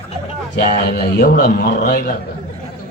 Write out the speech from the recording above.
चायला एवढा मर राहिला का?